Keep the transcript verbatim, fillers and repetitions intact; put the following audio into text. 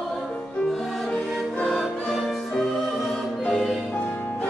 That it happens to me.